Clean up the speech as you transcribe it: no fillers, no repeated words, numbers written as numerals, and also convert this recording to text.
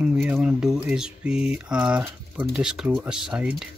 We are going to do is we are put the screw aside.